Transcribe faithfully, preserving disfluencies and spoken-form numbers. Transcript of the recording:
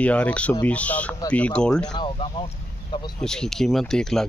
Are एक सौ बीस पी गोल्ड, इसकी कीमत एक लाख।